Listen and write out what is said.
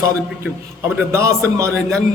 സാധിപ്പിക്കും. അവന്റെ ദാസന്മാരെ.